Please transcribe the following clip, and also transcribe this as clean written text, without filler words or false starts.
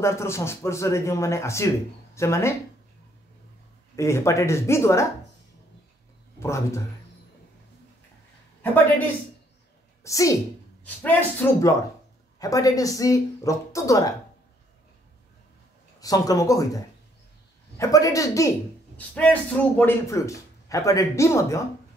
ପଦାର୍ଥର ସଂସ୍ପର୍ଶରେ ଯେଉଁମାନେ ଆସିବେ, ସେମାନେ ଏହି ହେପାଟାଇଟିସ୍ ବି ଦ୍ୱାରା ପ୍ରଭାବିତ ହେବେ। Hepatitis C spreads through blood. Hepatitis C ରକ୍ତ ଦ୍ୱାରା ସଂକ୍ରମକ ହୋଇଥାଏ। Hepatitis D spreads through body fluids. Hepatitis D ମଧ୍ୟ।